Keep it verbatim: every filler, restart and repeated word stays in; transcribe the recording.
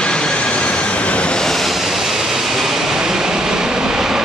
(no speech)